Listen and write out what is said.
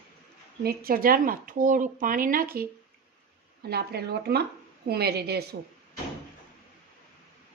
Mixer જારમાં થોડુંક પાણી નાખી અને આપણે લોટમાં ઉમેરી દઈશું.